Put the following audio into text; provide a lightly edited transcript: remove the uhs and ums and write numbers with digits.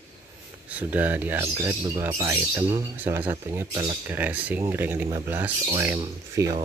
Sudah di-upgrade beberapa item, salah satunya pelek racing ring 15 OM VO.